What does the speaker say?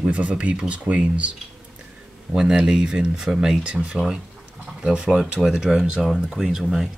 With other people's queens when they're leaving for a mating flight. They'll fly up to where the drones are and the queens will mate.